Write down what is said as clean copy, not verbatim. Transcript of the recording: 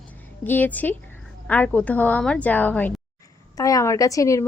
গিয়েছি, আর কোথাও আমার যাওয়া হয়নি। তাই আমার কাছে।